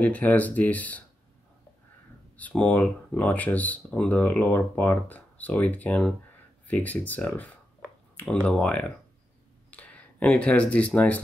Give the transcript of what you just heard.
It has these small notches on the lower part so it can fix itself on the wire. And it has this nice